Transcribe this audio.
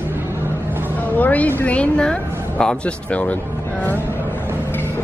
What are you doing now? Oh, I'm just filming.